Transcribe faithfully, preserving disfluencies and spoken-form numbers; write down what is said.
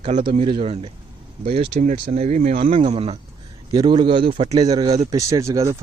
కళ్ళతో మీరే చూడండి. బయోస్టిమ్యులేట్స్ అనేవి మేము అన్నాం మొన్న, ఎరువులు కాదు, ఫర్టిలైజర్ కాదు, పెస్టిసైడ్స్ కాదు.